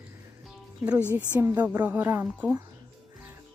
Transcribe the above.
Друзі, всім доброго ранку.